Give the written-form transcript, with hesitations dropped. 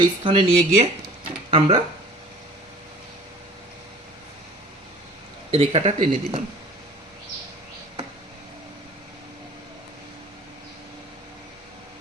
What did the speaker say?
স্থানে নিয়ে গিয়ে আমরা রেখাটা টেনে দিলাম।